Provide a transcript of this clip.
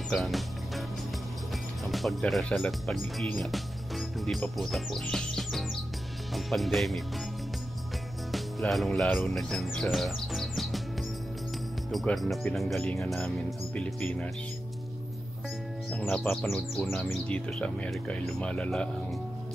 Ang pagdarasal at pag-iingat, hindi pa po tapos ang pandemic, lalong-lalo na dyan sa lugar na pinanggalingan namin, ang Pilipinas. Ang napapanood po namin dito sa Amerika ay lumalala ang